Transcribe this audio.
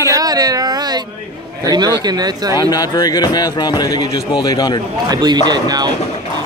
Got it, all right. Eddie Milliken, that's... I'm not very good at math, Ron, but I think he just bowled 800. I believe he did. Now,